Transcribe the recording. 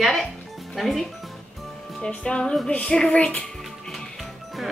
Got it? Let me see. There's still a little bit of sugar right there.